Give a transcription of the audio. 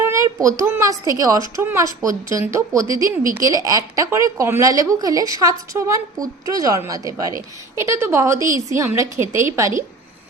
প্রথম মাস থেকে অষ্টম মাস পর্যন্ত প্রতিদিন বিকেলে একটা করে কমলা লেবু খেলে স্বাস্থ্যবান পুত্র জন্মাতে পারে। এটা তো বহুত ইজি, আমরা খেতেই পারি।